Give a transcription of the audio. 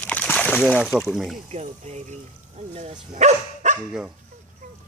I better not fuck with me. You go, baby. I know that's right. Here you go.